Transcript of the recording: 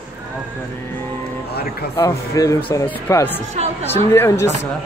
Aferin. Harikasın. Aferin sana, süpersin. Şimdi önce